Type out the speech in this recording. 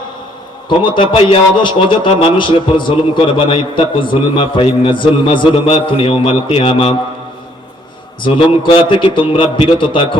ক্ষমতা পাইয়া অযথা মানুষের উপর জুলুম করবা না। ইত্তাকু যুলমা ফাইন্না যুলমা যুলুমাতুন ইয়াউমাল কিয়ামা। জুলুম করা থেকে তোমরা বিরত থাকো।